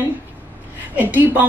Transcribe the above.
And Debone.